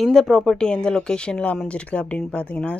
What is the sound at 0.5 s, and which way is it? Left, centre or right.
Speech, centre.